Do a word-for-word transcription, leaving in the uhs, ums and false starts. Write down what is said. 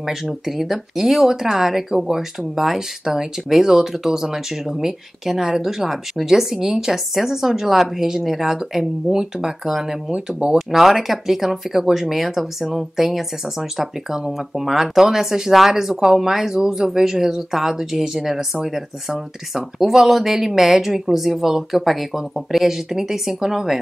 Mais nutrida. E outra área que eu gosto bastante, vez ou outra eu tô usando antes de dormir, que é na área dos lábios. No dia seguinte, a sensação de lábio regenerado é muito bacana, é muito boa. Na hora que aplica, não fica gosmenta, você não tem a sensação de estar aplicando uma pomada. Então, nessas áreas, o qual eu mais uso, eu vejo o resultado de regeneração, hidratação e nutrição. O valor dele médio, inclusive o valor que eu paguei quando comprei, é de trinta e cinco reais e noventa centavos.